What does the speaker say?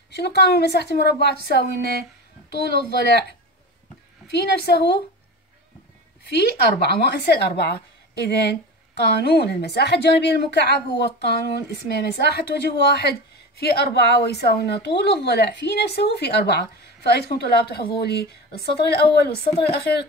شنو قانون مساحة المربع؟ تساوي لنا طول الضلع في نفسه في 4، ما أنسى الأربعة. إذن قانون المساحة الجانبية للمكعب هو قانون اسمه مساحة وجه واحد في 4 ويساوي لنا طول الضلع في نفسه في 4. فأريدكم طلاب تحفظوا لي السطر الأول والسطر الأخير.